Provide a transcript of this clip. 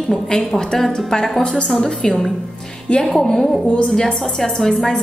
É importante para a construção do filme e é comum o uso de associações mais